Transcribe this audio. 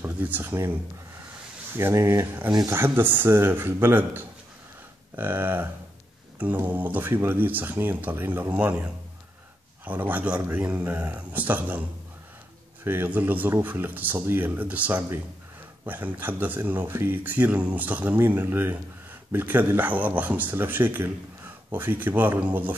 بلدية سخنين. يعني أن يتحدث في البلد أنه موظفي بلدية سخنين طالعين لرومانيا حوالي 41 مستخدم في ظل الظروف الاقتصادية القد الصعبة، وإحنا بنتحدث إنه في كثير من المستخدمين اللي بالكاد يلحقوا 4-5 آلاف شيكل، وفي كبار الموظفين.